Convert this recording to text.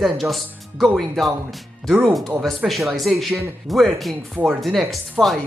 Than just going down the route of a specialization, working for the next 5